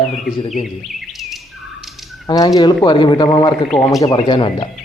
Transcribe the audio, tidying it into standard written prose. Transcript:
പിടിപ്പിച്ചെടുക്കുകയും ചെയ്യാം. അങ്ങനെയെങ്കിൽ എളുപ്പമായിരിക്കും വീട്ടമ്മമാർക്കൊക്കെ ഓമയ്ക്ക പറിക്കാനുമല്ല.